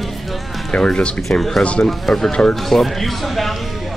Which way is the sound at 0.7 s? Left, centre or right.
Left.